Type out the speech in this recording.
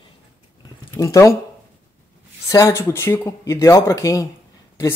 Então, Serra Tico-Tico, ideal para quem precisa.